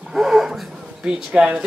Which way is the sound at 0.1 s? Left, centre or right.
Centre.